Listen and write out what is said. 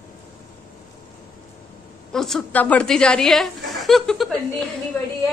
उत्सुकता बढ़ती जा रही है। पन्नी इतनी बड़ी है।